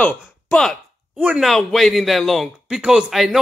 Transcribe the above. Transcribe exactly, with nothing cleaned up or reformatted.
But we're not waiting that long because I know.